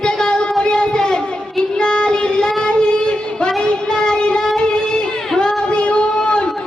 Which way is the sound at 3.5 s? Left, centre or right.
Left.